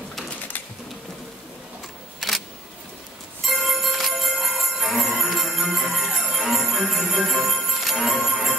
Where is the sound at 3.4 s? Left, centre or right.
Centre.